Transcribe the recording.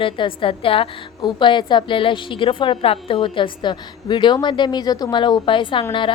असतात, त्या उपायाचं आपल्याला शीघ्रफळ प्राप्त होत असतं. व्हिडिओमध्ये मी जो तुम्हाला उपाय सांगणार.